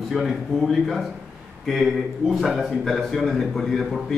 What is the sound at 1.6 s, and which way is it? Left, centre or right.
A man's voice, centre.